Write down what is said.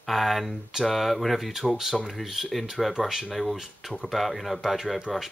And whenever you talk to someone who's into airbrushing, they always talk about, you know, Badger airbrush.